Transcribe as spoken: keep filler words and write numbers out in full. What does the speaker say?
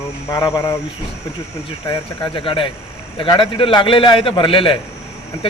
बारा बारा, वीस वीस, पंचवीस पंचवीस टायरच्या काय ज्या गाड्या आहेत, त्या गाड्या तिथे लागलेल्या आहेत, त्या भरलेल्या आहेत आणि त्या.